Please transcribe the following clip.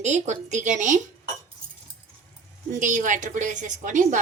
కొద్దిగానే ఇంకా ఈ వాటర్ కూడా వేసేసుకొని.